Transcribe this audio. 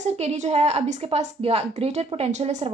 सर्केरी जो है अब इसके पास ग्रेटर पोटेंशियल है।